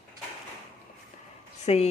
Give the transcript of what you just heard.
4